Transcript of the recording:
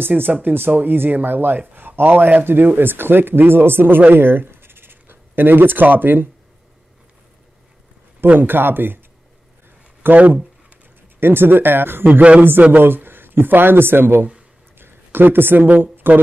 Seen something so easy in my life. All I have to do is click these little symbols right here, and it gets copied. Boom, copy. Go into the app, you go to the symbols, you find the symbol, click the symbol, go to